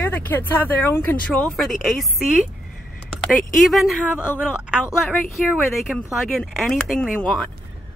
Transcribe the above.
The kids have their own control for the AC. They even have a little outlet right here where they can plug in anything they want.